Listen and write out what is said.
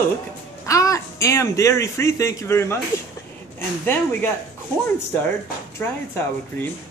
I am dairy free, thank you very much. And then we got cornstarch, dried sour cream.